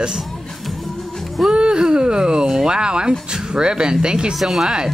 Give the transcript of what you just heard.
Woo! Wow, I'm tripping. Thank you so much.